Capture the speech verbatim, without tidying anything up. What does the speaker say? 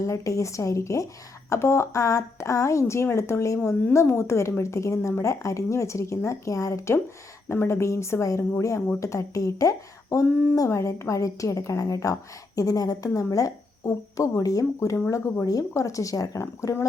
Taste ആയിരിക്കും. അപ്പോൾ ആ ആ ഇഞ്ചിയും വെളുത്തുള്ളിയും ഒന്ന് മൂത്ത് വരുമ്പോഴത്തേക്കിനും നമ്മുടെ അരിഞ്ഞു വെച്ചിരിക്കുന്ന ക്യാരറ്റും നമ്മുടെ ബീൻസ് പയറും കൂടി അങ്ങോട്ട് തട്ടിയിട്ട് ഒന്ന് വഴ വഴറ്റിയെടുക്കണം കേട്ടോ. ഇതിനകത്ത് നമ്മൾ ഉപ്പ് പൊടിയും കുരുമുളക് പൊടിയും കുറച്ച് ചേർക്കണം. കുരുമുളക്.